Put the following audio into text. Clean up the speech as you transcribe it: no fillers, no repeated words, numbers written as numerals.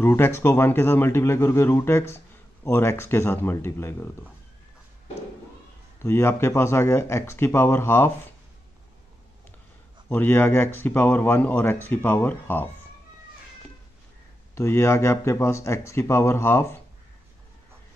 Root x को 1 के साथ मल्टीप्लाई करोगे रूट एक्स, और x के साथ मल्टीप्लाई कर दो, तो ये आपके पास आ गया x की पावर हाफ, और ये आ गया x की पावर 1 और x की पावर हाफ। तो ये आ गया आपके पास x की पावर हाफ।